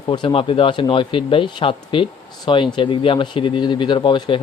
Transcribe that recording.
ফোর্সের মাপটি দেওয়া আছে 9 feet by 7 fit 6 ইঞ্চি। এদিক দিয়ে আমরা সিঁড়ি দিয়ে যদি ভিতরে প্রবেশ করি,